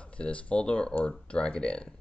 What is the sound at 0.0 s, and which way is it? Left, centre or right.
Speech, left.